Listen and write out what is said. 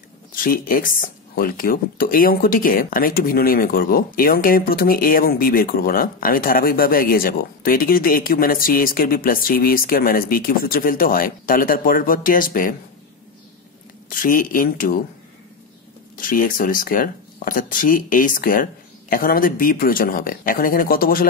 Three x whole cube. তো এই অঙ্কটিকে আমি একটু ভিন্ন নিয়মে করব। এই অঙ্কে আমি প্রথমে এ এবং বি বের করব না, আমি ধারাবাহিকভাবে এগিয়ে যাব। তো এটিকে যদি a cube minus three a square b plus three b square minus b cube সূত্রে ফেলতে হয়, তাহলে তার পরের পদটি আসবে three into three x whole square, অর্থাৎ থ্রি এ স্কোয়ার। এখন আমাদের বি প্রয়োজন হবে। এখন এখানে কত বসালে